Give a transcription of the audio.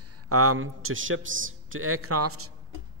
To ships, to aircraft.